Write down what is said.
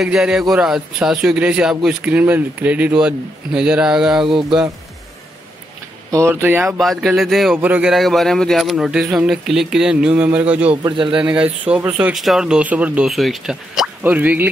1001 और 781 आपको स्क्रीन पर क्रेडिट हुआ नजर आ रहा होगा। और तो यहाँ पर बात कर लेते हैं ऑफर वगैरह के बारे में। तो यहाँ पर नोटिस में हमने क्लिक किया, न्यू मेंबर का जो ऑफर चल रहा है गाइस 100 पर 100 एक्स्ट्रा और 200 पर 200 एक्स्ट्रा और वीकली।